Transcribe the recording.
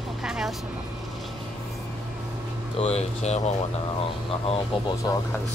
我看还有什么？各位，现在换完了哈，然后波波说要看。